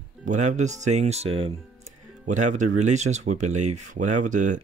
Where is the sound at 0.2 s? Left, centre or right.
Right.